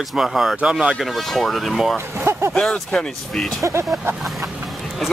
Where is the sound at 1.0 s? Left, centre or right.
Centre.